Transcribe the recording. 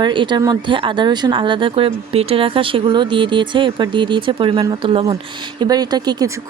এটার মধ্যে আদা রসুন আলাদা করে বেটে রাখা সেগুলো দিয়ে দিয়েছে। এরপর দিয়ে দিয়েছে পরিমাণ মতো লবণ। এবার এটাকে কিছু।